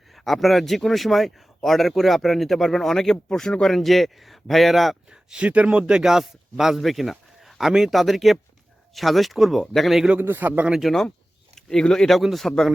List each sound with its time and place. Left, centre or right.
0.1 s speech: centre
5.1 s a man's voice: right; by 10.0 s centre
10.2 s a man's voice: right
10.8 s speech: centre
11.7 s speech: centre